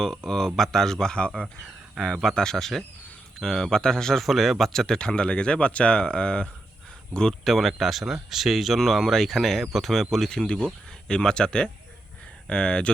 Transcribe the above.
বাতাস বা বাতাস আসে। বাতাস আসার ফলে বাচ্চাতে ঠান্ডা লেগে যায়, বাচ্চা গ্রোথ তেমন একটা আসে না। সেই জন্য আমরা এখানে প্রথমে পলিথিন দিব এই মাচাতে।